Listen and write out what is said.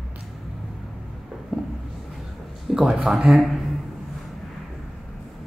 呢個係飯廳。